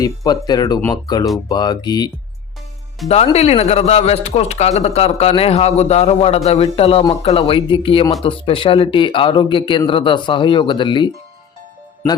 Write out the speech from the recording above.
22 ಮಕ್ಕಳು ಭಾಗಿ. ದಾಂಡೇಲಿ ನಗರದ ವೆಸ್ಟ್ ಕೋಸ್ಟ್ ಕಾಗದ ಕಾರ್ಖಾನೆ ಹಾಗೂ ಧಾರವಾಡದ ವಿಠ್ಠಲ ಮಕ್ಕಳ ವೈದ್ಯಕೀಯ ಮತ್ತು ಸ್ಪೆಷಾಲಿಟಿ ಆರೋಗ್ಯ ಕೇಂದ್ರದ ಸಹಯೋಗದಲ್ಲಿ.